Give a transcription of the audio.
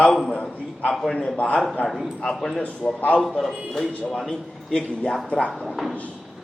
ભાવમાંથી આપણને બહાર કાઢી આપણને સ્વભાવ તરફ લઈ જવાની એક યાત્રા કરાવે છે.